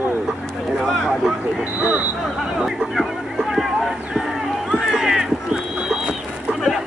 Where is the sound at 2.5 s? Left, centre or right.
Centre.